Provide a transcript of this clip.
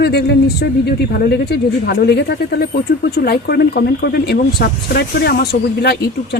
দেখলেন নিশ্চয়ই ভিডিওটি ভালো লেগেছে। যদি ভালো লেগে থাকে তাহলে প্রচুর প্রচুর লাইক করবেন, কমেন্ট করবেন এবং সাবস্ক্রাইব করে আমার সবুজ বিলা ইউটিউব চ্যানেল।